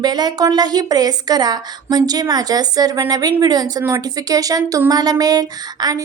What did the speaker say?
Bell आयकॉनलाही press करा, म्हणजे माझ्या सर्व नवीन व्हिडिओंचं नोटिफिकेशन तुम्हाला मिळेल आणि.